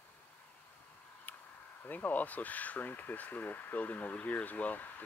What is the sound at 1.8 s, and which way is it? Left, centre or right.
Speech, left.